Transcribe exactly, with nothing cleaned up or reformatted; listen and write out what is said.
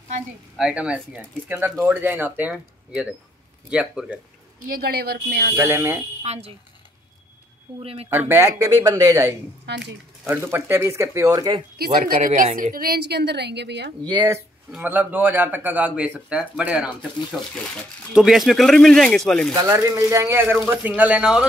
हाँ जी। आइटम ऐसी है, इसके अंदर दो डिजाइन आते हैं। ये देखो जयपुर के, ये गले वर्क में आ गया, गले में। हाँ जी, पूरे में और बैक पे भी बंदेज आएगी। हाँ जी। और दुपट्टे भी इसके प्योर के वर्क करे हुए आएंगे। रेंज के अंदर रहेंगे भैया ये? मतलब दो हजार तक का गाहक बेच सकता है बड़े आराम से अपनी शॉप के ऊपर। तो भैया इसमें कलर भी मिल जाएंगे इस वाले में? कलर भी मिल जाएंगे, अगर उनको सिंगल लेना हो तो।